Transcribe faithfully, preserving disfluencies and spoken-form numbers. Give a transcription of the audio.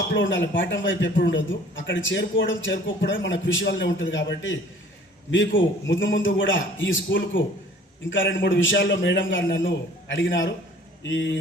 టాప్లో ఉండాలి, బాటం వైపు ఎప్పుడు ఉండొద్దు. అక్కడ చేరుకోవడం, చేరుకోకపోవడం మన కృషి వల్లనే ఉంటుంది. కాబట్టి మీకు ముందు ముందు కూడా ఈ స్కూల్కు ఇంకా రెండు మూడు విషయాల్లో మేడం గారు నన్ను అడిగినారు. ఈ.